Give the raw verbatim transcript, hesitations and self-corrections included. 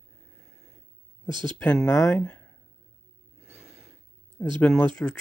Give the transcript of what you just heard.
This is pin nine. It has been lifted.